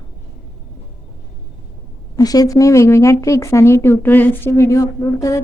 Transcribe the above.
असेच मी वेगवेगळ्या ट्रिक्स आणि ट्युटोरियल्सचे व्हिडिओ अपलोड करत.